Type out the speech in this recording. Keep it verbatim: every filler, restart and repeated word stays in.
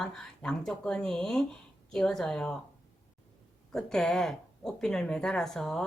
양쪽 끈이 끼워져요. 끝에 옷핀을 매달아서.